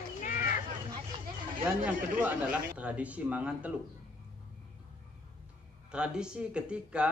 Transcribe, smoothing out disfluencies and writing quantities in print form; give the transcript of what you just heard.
Dan yang kedua adalah tradisi mangan teluk. Tradisi ketika